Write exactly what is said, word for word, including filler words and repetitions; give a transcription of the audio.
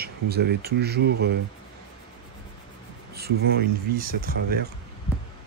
Vous avez toujours euh, souvent une vis à travers.